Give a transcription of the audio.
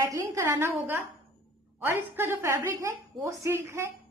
Clean कराना होगा। और इसका जो फैब्रिक है वो सिल्क है।